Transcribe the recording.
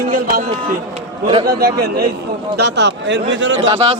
Single 62। গরুটা দেখেন, এই দাতা এর ভিতরে দাতা।